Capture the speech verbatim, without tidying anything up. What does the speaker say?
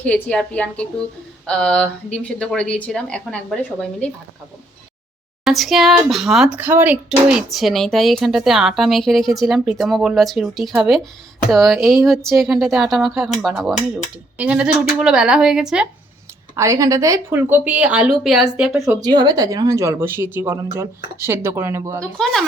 খেয়েছি আর প্রিয়ানকে একটু ডিম সেদ্ধ করে দিয়েছিলাম। এখন একবারে সবাই মিলেই ভাত খাবো। আজকে আর ভাত খাওয়ার একটু ইচ্ছে নেই, তাই এখানটাতে আটা মেখে রেখেছিলাম। প্রীতমও বললো আজকে রুটি খাবে, তো এই হচ্ছে এখানটাতে আটা মাখা, এখন বানাবো আমি রুটি। এখানটাতে রুটিগুলো বেলা হয়ে গেছে, আর এখানটাতে ফুলকপি আলু পেঁয়াজ দিয়ে একটা সবজি হবে, তাই জন্য ওখানে জল বসিয়েছি, গরম জল সেদ্ধ করে নেবো। তখন।